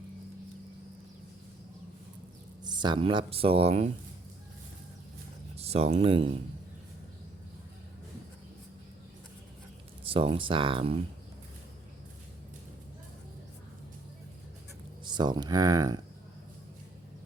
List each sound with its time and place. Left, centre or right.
2.6 s speech: centre
5.5 s speech: right
10.1 s speech: right
15.0 s speech: centre